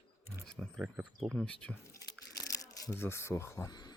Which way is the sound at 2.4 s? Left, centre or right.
Left.